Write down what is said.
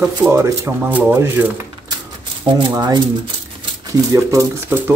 Flora, que é uma loja online que envia plantas para